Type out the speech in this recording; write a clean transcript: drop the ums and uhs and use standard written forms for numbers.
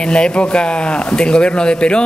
En la época del gobierno de Perón,